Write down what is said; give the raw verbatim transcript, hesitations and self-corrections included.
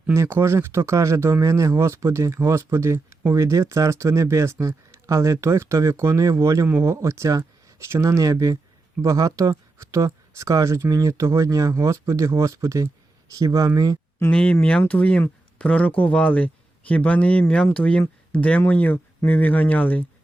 Не кожен, хто каже до мене: "Господи, Господи", увійде в Царство Небесне, але той, хто виконує волю мого Отця, що на небі. Багато хто скажуть мені того дня: "Господи, Господи, хіба ми не ім'ям Твоїм пророкували, хіба не ім'ям Твоїм демонів ми виганяли?"